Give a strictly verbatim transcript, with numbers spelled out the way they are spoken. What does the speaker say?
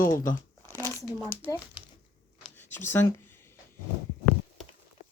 Oldu. Nasıl bir madde? Şimdi sen.